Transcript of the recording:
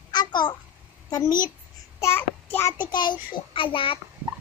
Ako, damit ti Ate Katie alat.